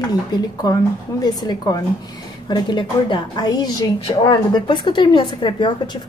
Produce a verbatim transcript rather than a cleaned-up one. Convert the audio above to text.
Felipe, ele come. Vamos ver se ele come na hora que ele acordar. Aí, gente, olha, depois que eu terminei essa crepioca, eu tive